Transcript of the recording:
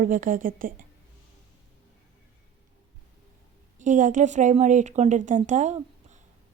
ಬೇಕಾಗತ್ತೆ. ಈಗಾಗಲೇ ಫ್ರೈ ಮಾಡಿ ಇಟ್ಕೊಂಡಿದ್ದಂಥ.